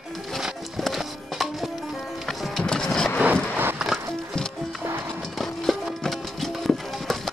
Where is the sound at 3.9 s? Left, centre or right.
Centre.